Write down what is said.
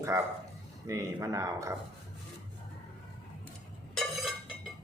ครับ นี่มะนาวครับ